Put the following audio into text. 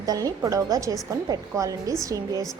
ముద్దల్ని పొడవుగా చేసుకొని పెట్టుకోవాలండి. స్టీమ్ చేసుకొని.